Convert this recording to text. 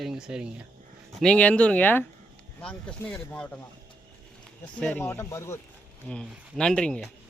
சரிங்க, சரிங்க. நீங்கள் எந்த ஊருங்க? நாங்கள் கிருஷ்ணகிரி மாவட்டம் தான். கிருஷ்ணகிரி மாவட்டம் பர்கூர். ம், நன்றிங்க.